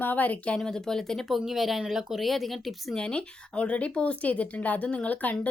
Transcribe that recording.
മാവ് അരയ്ക്കാനും അതുപോലെ തന്നെ പൊങ്ങി വരാനുള്ള കുറേയധികം ടിപ്സ് ഞാൻ ഓൾറെഡി പോസ്റ്റ് ചെയ്തിട്ടുണ്ട്. അത് നിങ്ങൾ കണ്ട്.